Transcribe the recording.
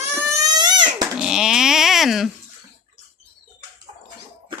Yan.